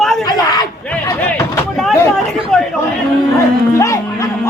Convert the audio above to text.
உன் நாக்கு அழுகி போயிடும்.